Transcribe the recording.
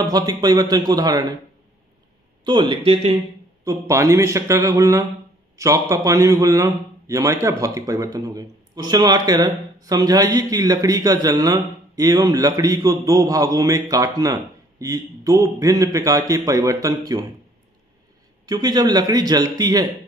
भौतिक परिवर्तन का उदाहरण है, तो लिख देते हैं। तो पानी में शक्कर का घुलना, चौक का पानी में घुलना, ये हमारे क्या भौतिक परिवर्तन हो गए। क्वेश्चन नंबर 8 कह रहा है, समझाइए कि लकड़ी का जलना एवं लकड़ी को दो भागों में काटना ये दो भिन्न प्रकार के परिवर्तन क्यों हैं। क्योंकि जब लकड़ी जलती है